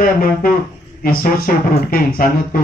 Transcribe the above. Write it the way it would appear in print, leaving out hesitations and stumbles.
लोगों को इस सोच से ऊपर उठ के इंसानियत को।